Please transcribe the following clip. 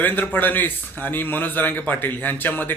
देवेंद्र फडणवीस आणि मनोज जरांगे पाटील यांच्यामध्ये.